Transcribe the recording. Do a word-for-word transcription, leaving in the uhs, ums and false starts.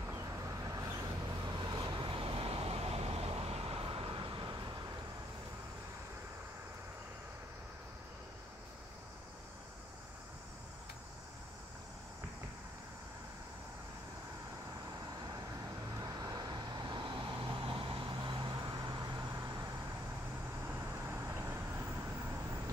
(no speech)